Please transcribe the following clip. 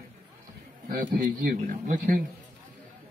و پیگیر بودم. لکن.